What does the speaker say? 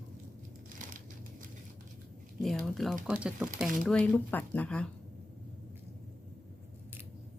เดี๋ยวเราก็จะตกแต่งด้วยลูกปัดนะคะ